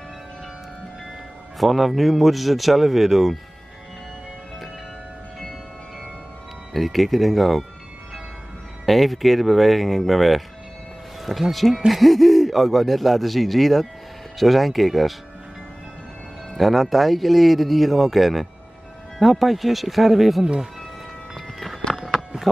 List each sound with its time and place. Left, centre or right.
1.6 s speech: centre
6.7 s speech: centre
8.8 s speech: centre
16.5 s speech: centre
21.9 s a sound: centre